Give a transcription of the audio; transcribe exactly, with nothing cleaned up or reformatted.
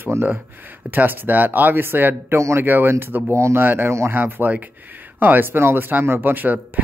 One to attest to that. Obviously, I don't want to go into the walnut. I don't want to have like, oh, I spent all this time on a bunch of